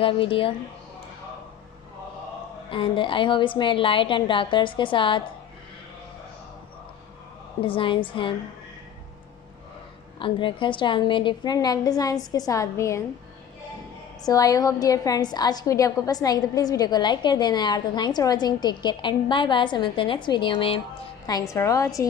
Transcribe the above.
Video and I hope इसमें light and dark colours के साथ डिज़ाइंस हैं। अंगरखा स्टाइल में डिफरेंट नेक डिज़ाइंस के साथ भी हैं। So I hope dear friends आज की वीडियो आपको पसंद आएगी तो प्लीज़ वीडियो को लाइक कर देना यार। तो thanks for watching, take care and bye bye. मिलते हैं नेक्स्ट वीडियो में। Thanks for watching.